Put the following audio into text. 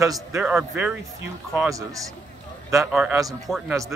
Because there are very few causes that are as important as this.